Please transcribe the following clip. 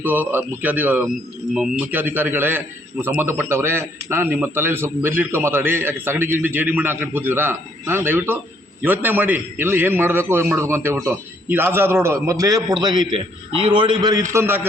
ಮುಖ್ಯಾಧಿಕಾರಿಗಳೇ, ಸಂಬಂಧಪಟ್ಟವರೇ, ನಿಮ್ಮ ತಲೆಯಲ್ಲಿ ಸ್ವಲ್ಪ ಮೆದ್ಲಿಟ್ಕೊಂಡು ಮಾತಾಡಿ. ಯಾಕೆ ಸಗಣಿ ಗಿಗಣಿ ಜೇಡಿ ಮಣ್ಣು ಹಾಕೊಂಡು ಕೂತಿದ್ರಾ? ದಯವಿಟ್ಟು ಯೋಚನೆ ಮಾಡಿ, ಎಲ್ಲಿ ಏನು ಮಾಡಬೇಕು, ಏನು ಮಾಡಬೇಕು ಅಂತ ಹೇಳ್ಬಿಟ್ಟು. ಇದು ಆಜಾದ್ ರೋಡು ಮೊದಲೇ ಪುಡ್ದಾಗೈತೆ. ಈ ರೋಡಿಗೆ ಬೇರೆ ಇತ್ತಂದು ಹಾಕಿ.